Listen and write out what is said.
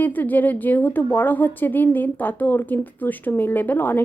যেহেতু বড় হচ্ছে দিন দিন, তত ওর কিন্তু দুষ্টুমির লেভেল অনেক।